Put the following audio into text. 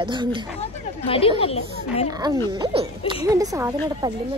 അതുകൊണ്ട് എന്റെ സാധനം അവിടെ പല്ലുമ്മ.